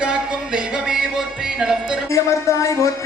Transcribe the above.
காக்கும் தெய்வமே போற்றி, நலம் தரும் அமர்ந்தாய் போற்றி.